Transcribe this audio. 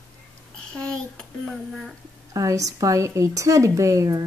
Hey, Mama. I spy a teddy bear.